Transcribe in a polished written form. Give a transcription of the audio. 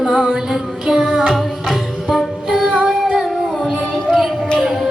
മാലയ്ക്കായി പൊട്ടാത്ത നൂലിൽ കെട്ടി.